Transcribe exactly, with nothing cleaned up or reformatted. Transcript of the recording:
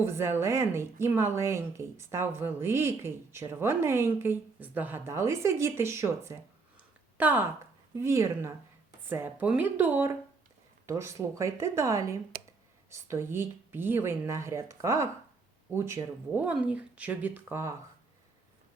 Зелений і маленький, став великий, червоненький. Здогадалися, діти, що це? Так, вірно, це помідор. Тож слухайте далі. Стоїть півень на грядках у червоних чобітках.